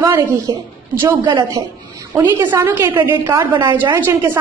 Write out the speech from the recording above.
रही है, जो गलत है। उन्हीं किसानों के क्रेडिट कार्ड बनाए जाएं जिन किसान।